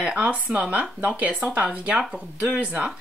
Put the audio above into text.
en ce moment. Donc, elles sont en vigueur pour 2 ans.